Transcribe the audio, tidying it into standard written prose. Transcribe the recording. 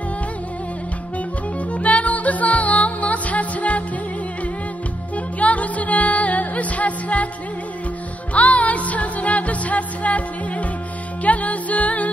Mən ulduzam naz həsrətli, yar üzünə üz həsrətli, ay sözünə düz həsrətli, gəl özün.